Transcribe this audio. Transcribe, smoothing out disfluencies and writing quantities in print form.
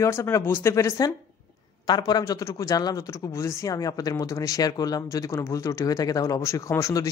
Viewers, আপনারা বুঝতে পেরেছেন। তারপর আমি যতটুকু জানলাম, যতটুকু বুঝেছি, আমি আপনাদের মধ্যখানে শেয়ার করলাম। যদি কোনো ভুল ত্রুটি হয়ে থাকে তাহলে অবশ্যই ক্ষমা সুন্দর।